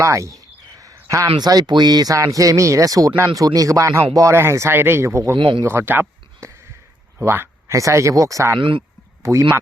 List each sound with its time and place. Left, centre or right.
0.0 s a sound: right
1.4 s speech: right
2.1 s speech: right
5.4 s speech: right
5.6 s speech: right
8.5 s speech: right